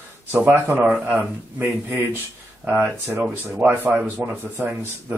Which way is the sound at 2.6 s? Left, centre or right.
Centre.